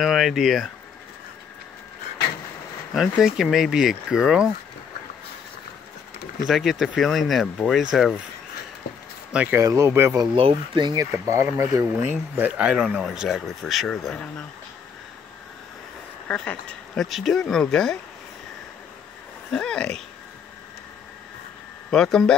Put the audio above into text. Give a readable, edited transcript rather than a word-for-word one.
No idea. I'm thinking maybe a girl. Because I get the feeling that boys have like a little bit of a lobe thing at the bottom of their wing, but I don't know exactly for sure though. I don't know. Perfect. What you doing, little guy? Hi. Welcome back.